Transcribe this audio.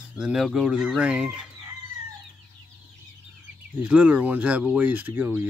Then they'll go to the range. These littler ones have a ways to go yet.